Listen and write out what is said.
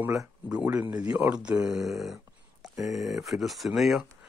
بيقول إن دي أرض فلسطينية.